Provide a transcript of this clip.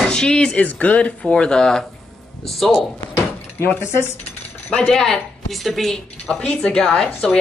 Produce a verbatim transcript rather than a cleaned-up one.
Cheese is good for the, the soul. You know what this is? My dad used to be a pizza guy, so he